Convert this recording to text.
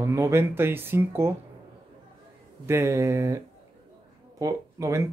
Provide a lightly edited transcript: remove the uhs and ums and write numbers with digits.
95 de